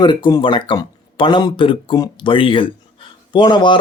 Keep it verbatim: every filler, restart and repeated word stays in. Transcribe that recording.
அனைவருக்கும் வணக்கம். பணம் பெருக்கும் வழிகள். போன வாரம்.